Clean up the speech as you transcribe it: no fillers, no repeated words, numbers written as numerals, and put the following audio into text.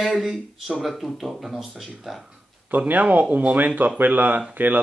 Soprattutto la nostra città. Torniamo un momento a quella che è la